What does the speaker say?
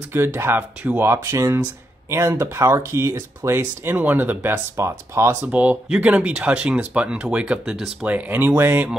It's good to have two options, and the power key is placed in one of the best spots possible. You're going to be touching this button to wake up the display anyway.